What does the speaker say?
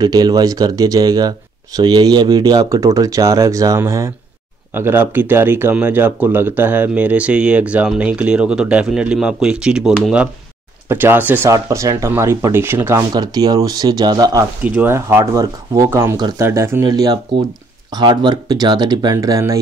Detail wise कर दिया जाएगा। सो यही है वीडियो, आपके टोटल 4 एग्ज़ाम हैं। अगर आपकी तैयारी कम है, जो आपको लगता है मेरे से ये एग्ज़ाम नहीं क्लियर होगा, तो डेफिनेटली मैं आपको एक चीज़ बोलूँगा, 50 से 60% हमारी प्रेडिक्शन काम करती है और उससे ज़्यादा आपकी जो है हार्ड वर्क वो काम करता है। डेफिनेटली आपको हार्ड वर्क पे ज़्यादा डिपेंड रहना है।